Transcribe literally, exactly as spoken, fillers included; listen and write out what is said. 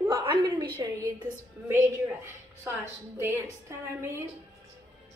Well, I'm gonna be showing you this majorette slash dance that I made.